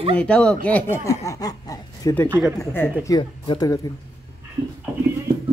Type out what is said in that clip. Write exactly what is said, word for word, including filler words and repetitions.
¿Necesitaba o qué? Siente aquí, gatito, siente aquí. Gato, gatito.